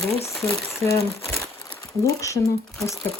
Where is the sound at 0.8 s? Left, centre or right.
Centre.